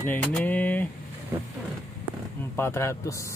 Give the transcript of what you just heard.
Ini 400.